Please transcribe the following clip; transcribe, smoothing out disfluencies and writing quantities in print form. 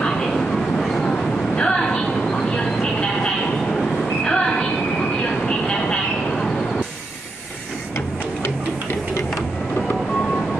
です。ドアにお気をつけください。ドアにお気をつけください。